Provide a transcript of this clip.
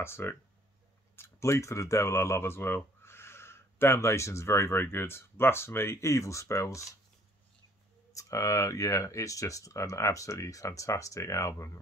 Classic. Bleed for the Devil I love as well. Damnation's very, very good. Blasphemy, Evil Spells. Yeah, it's just an absolutely fantastic album.